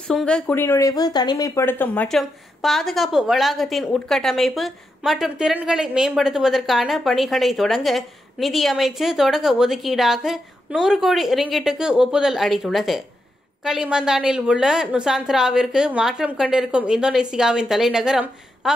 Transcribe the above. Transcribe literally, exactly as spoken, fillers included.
சுங்க குடிநுழைவு தனிமைப்படுத்தும் மற்றும் பாதுகாப்பு வளாகத்தின் உட்கட்டமைப்பு மற்றும் திறன்களை மேம்படுத்துவதற்கான பணிகளை தொடங்க நிதியமைச்சு தொடக்க ஒதுக்கீடாக நூறு கோடி ரிங்கிட்டுக்கு ஒப்புதல் அளித்துள்ளது. கலிமந்தானில் உள்ள நுசாந்திராவிற்கு மாற்றம் கண்டிருக்கும் இந்தோனேசியாவின் தலைநகரம்.